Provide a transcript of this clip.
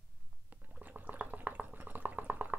(no speech)